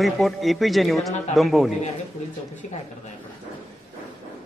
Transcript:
Report APJ news, Dombivli. पुढील चौकशी काय करताय आपण?